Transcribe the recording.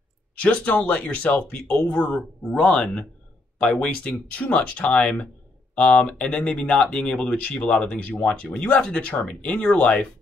Just don't let yourself be overrun by wasting too much time and then maybe not being able to achieve a lot of things you want to. And you have to determine in your life,